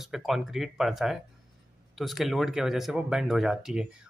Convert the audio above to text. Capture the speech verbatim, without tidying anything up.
उस पर कॉन्क्रीट पड़ता है तो उसके लोड की वजह से वो बेंड हो जाती है।